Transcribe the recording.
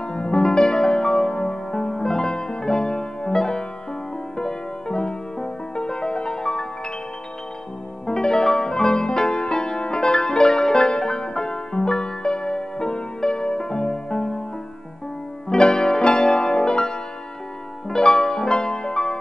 (no speech)